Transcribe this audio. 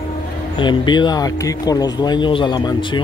En vida aquí con los dueños de la mansión.